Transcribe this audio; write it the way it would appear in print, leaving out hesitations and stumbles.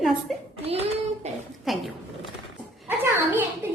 নাচতে? Thank you. আচ্ছা, আমি একটা।